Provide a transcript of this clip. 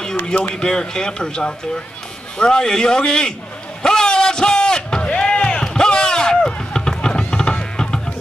You Yogi Bear campers out there. Where are you, Yogi? Come on, let's hit! Yeah! Come on!